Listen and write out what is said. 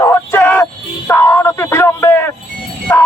হচ্ছে তা অনতি বিলম্বে। তা।